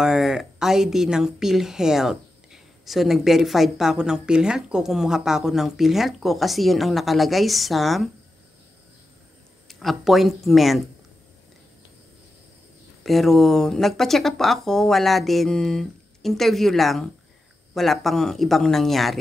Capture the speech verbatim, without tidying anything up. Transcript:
I D ng PhilHealth. So, nag-verified pa ako ng PhilHealth ko, kumuha pa ako ng PhilHealth ko kasi yun ang nakalagay sa appointment. Pero, nagpa-check up po ako, wala din, interview lang, wala pang ibang nangyari.